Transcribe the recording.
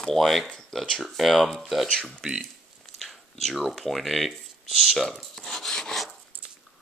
Blank, that's your M, that's your B. 0.87.